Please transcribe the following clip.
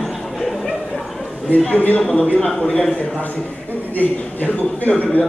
Le dio miedo cuando vio a una colega enfermarse de algo, de una enfermedad.